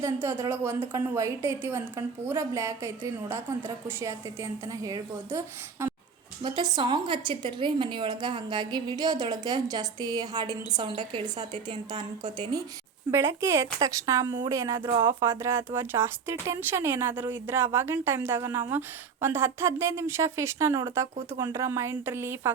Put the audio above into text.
ಇದಂತೂ ಅದ್ರೊಳಗೆ ಒಂದು ಕಣ್ಣು ವೈಟ್ ಐತಿ, ಒಂದು ಕಣ್ಣು ಪೂರಾ ಬ್ಲ್ಯಾಕ್ ಐತ್ರಿ. ನೋಡಾಕ ಒಂಥರ ಖುಷಿ ಆಗ್ತೈತಿ ಅಂತಲೇ ಹೇಳ್ಬೋದು. ಮತ್ತು ಸಾಂಗ್ ಹಚ್ಚಿದ್ರಿ ಮನೆಯೊಳಗೆ, ಹಾಗಾಗಿ ವಿಡಿಯೋದೊಳಗೆ ಜಾಸ್ತಿ ಹಾಡಿಂದ ಸೌಂಡ ಕೇಳಿಸಾತೈತಿ ಅಂತ ಅನ್ಕೋತೇನಿ. ಬೆಳಗ್ಗೆ ಎದ್ದ ತಕ್ಷಣ ಮೂಡ್ ಏನಾದರೂ ಆಫ್ ಆದ್ರೆ ಅಥವಾ ಜಾಸ್ತಿ ಟೆನ್ಷನ್ ಏನಾದರೂ ಇದ್ರೆ ಅವಾಗಿನ ಟೈಮ್ದಾಗ ನಾವು ಒಂದು 10-15 ನಿಮಿಷ ಫಿಶ್ನ ನೋಡ್ತಾ ಕೂತ್ಕೊಂಡ್ರೆ ಮೈಂಡ್ ರಿಲೀಫ್.